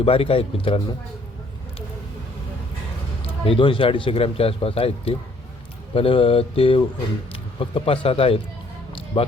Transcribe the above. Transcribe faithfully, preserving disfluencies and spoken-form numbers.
बारीक आहेत मित्रांनो, हे दोनशे अडीचशे ग्रॅमच्या आसपास आहेत ते, पण ते फक्त पाच सात आहेत. बाकी.